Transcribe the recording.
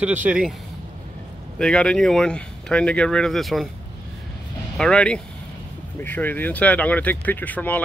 To the city. They got a new one. Time to get rid of this one. Alrighty. Let me show you the inside. I'm going to take pictures from all